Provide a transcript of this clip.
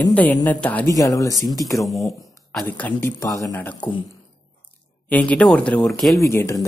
எந்த எண்ணத்தை அதிக அளவில் சிந்திக்கிறோமோ அது கண்டிப்பாக நடக்கும். என்கிட்ட ஒருத்தர் ஒரு கேள்வி கேட்டிருந்தார்.